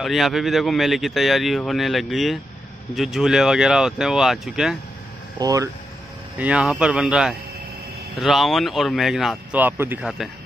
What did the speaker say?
और यहाँ पे भी देखो मेले की तैयारी होने लग गई है, जो झूले वगैरह होते हैं वो आ चुके हैं। और यहाँ पर बन रहा है रावण और मेघनाथ, तो आपको दिखाते हैं।